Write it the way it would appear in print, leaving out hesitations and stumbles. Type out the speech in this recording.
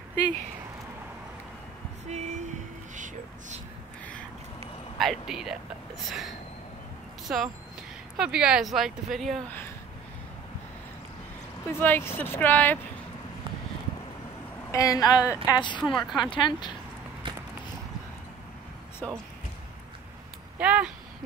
See shirts. Adidas. So, hope you guys liked the video. Please like, subscribe, and ask for more content. So, yeah.